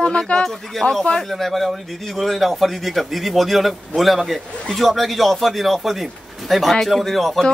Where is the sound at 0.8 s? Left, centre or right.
Centre.